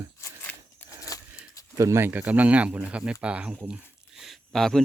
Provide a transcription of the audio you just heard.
ต้นไม้ก็กำลังงามพุ่นนะครับ ในป่าของผม ป่าพื้น